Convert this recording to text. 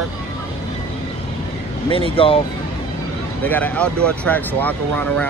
Mini golf. They got an outdoor track so I can run around.